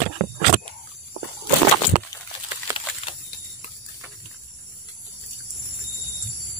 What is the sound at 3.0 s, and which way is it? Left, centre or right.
Snake, left.